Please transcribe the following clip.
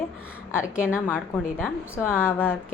ಹರಕೆನ ಮಾಡ್ಕೊಂಡಿದ್ದ. So ಆ ಹರಕೆ.